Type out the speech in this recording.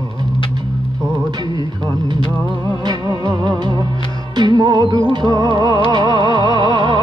어디 갔나 모두 다.